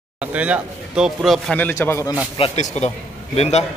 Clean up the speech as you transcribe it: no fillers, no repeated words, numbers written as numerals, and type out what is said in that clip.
ᱛᱮᱦᱮᱧᱟᱜ ᱫᱚ ᱯᱩᱨᱟᱹ ᱯᱷᱟᱭᱱᱟᱞᱤ ᱪᱟᱵᱟ ᱜᱚᱫ ᱮᱱᱟ ᱯᱨᱮᱠᱴᱤᱥ ᱠᱚᱫᱚ᱾ ᱵᱷᱤᱢ ᱫᱟ?